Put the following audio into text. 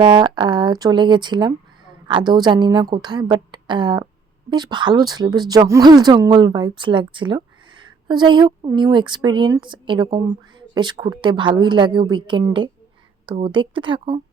চলে গেছিলাম, আদৌ জানি না কোথায়, বাট বেশ ভালো ছিল, বেশ জঙ্গল জঙ্গল ভাইবস লাগছিল। তো যাই হোক, নিউ এক্সপিরিয়েন্স, এরকম বেশ ঘুরতে ভালোই লাগে উইকেন্ডে। তো দেখতে থাকো।